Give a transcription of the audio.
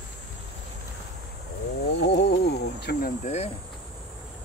오, 엄청난데?